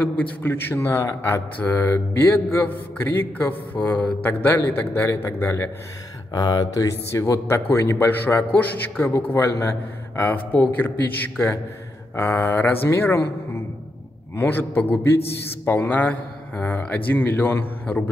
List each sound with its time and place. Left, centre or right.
0.0 s a man's voice: left
6.3 s speech: left
7.1 s a man's voice: left
9.1 s a man's voice: left
14.3 s a man's voice: left